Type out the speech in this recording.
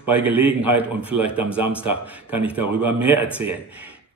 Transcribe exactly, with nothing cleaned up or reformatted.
Bei Gelegenheit und vielleicht am Samstag kann ich darüber mehr erzählen.